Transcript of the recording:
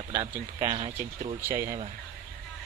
ផ្ដើមចេញផ្កាហើយចេញត្រួយខ្ចីហើយបាទ។